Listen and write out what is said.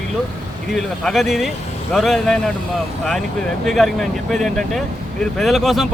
ఇది వీళ్ళకి తగది. ఇది గౌరవమైన ఆయనకి ఎంపీ గారికి మేము చెప్పేది ఏంటంటే, మీరు ప్రజల కోసం.